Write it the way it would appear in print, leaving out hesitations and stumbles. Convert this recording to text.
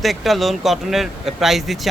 প্রত্যেকটা লোন কটনের প্রাইস দিচ্ছি।